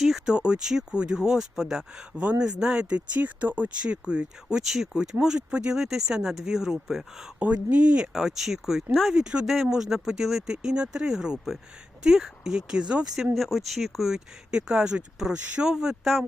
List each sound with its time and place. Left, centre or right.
0.0 s speech: centre
7.3 s speech: centre
9.1 s speech: centre
13.3 s speech: centre